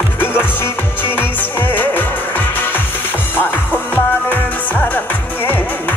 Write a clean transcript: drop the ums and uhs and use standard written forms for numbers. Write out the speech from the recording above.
그것이 진이세. 많고 많은 사람 중에.